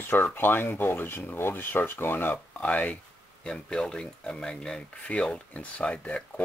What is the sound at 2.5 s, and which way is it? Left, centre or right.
Speech, left.